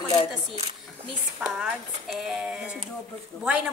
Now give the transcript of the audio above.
Dito si Miss Pugs and buhay na.